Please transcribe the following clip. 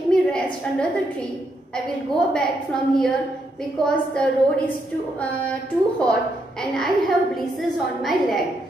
Me rest under the tree. I will go back from here because the road is too hot and I have blisters on my leg.